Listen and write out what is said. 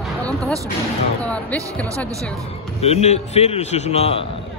Að landa þessu. Það var virkilega sætur sigur. Þið unnið fyrir þessu svona.